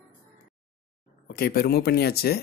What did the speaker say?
Okay, இப்போ remove பண்ணியாச்சு.